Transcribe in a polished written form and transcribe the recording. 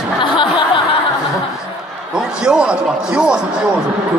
너무 귀여워가지고, 막 귀여워서.